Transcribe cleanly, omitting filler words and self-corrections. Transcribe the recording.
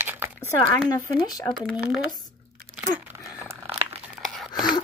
So I'm gonna finish opening this.